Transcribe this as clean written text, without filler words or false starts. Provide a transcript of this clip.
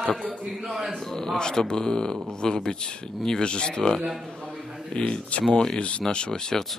Чтобы вырубить невежество и тьму из нашего сердца.